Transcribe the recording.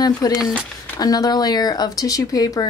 I put in another layer of tissue paper.